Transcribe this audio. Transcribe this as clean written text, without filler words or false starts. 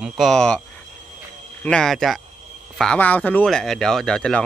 ก็ น่าจะ ฝาวาล์วทะลุแหละเดี๋ยวจะลอง